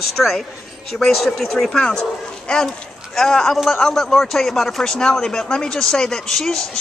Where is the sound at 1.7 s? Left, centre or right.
Centre.